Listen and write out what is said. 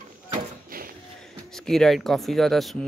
इसकी राइड काफ़ी ज़्यादा।